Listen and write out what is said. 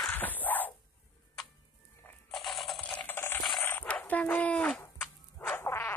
だね。